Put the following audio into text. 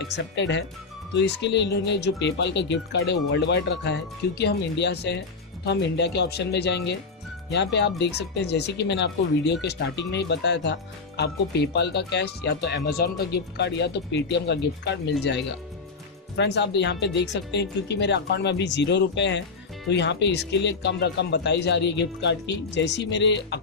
Accepted है। तो इसके लिए इन्होंने जो पेपाल का गिफ्ट कार्ड है वर्ल्ड वाइड रखा है। क्योंकि हम इंडिया से हैं तो हम इंडिया के ऑप्शन में जाएंगे। यहाँ पे आप देख सकते हैं, जैसे कि मैंने आपको वीडियो के स्टार्टिंग में ही बताया था, आपको पेपाल का कैश या तो अमेजोन का गिफ्ट कार्ड या तो पेटीएम का गिफ्ट कार्ड मिल जाएगा। फ्रेंड्स, आप यहाँ पे देख सकते हैं क्योंकि मेरे अकाउंट में अभी 0 रुपये हैं तो यहाँ पे इसके लिए कम रकम बताई जा रही है गिफ्ट कार्ड की। जैसी मेरे